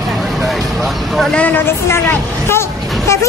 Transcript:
No, no, no, no, this is not right. Hey, can I please?